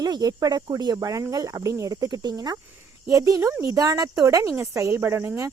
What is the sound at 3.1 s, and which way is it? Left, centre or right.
Speech, right.